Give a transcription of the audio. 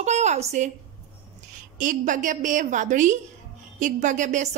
કયો આવશે? 1/2 વાદળી, 1/2.